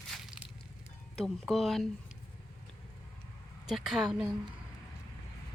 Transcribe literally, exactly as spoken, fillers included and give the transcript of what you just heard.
ต้มก่อน จักคราวหนึ่ง